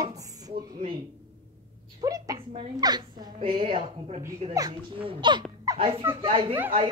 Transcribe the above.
Puto, man. Put it back. É, ela compra briga da gente, né? Aí fica aqui, aí vem, aí.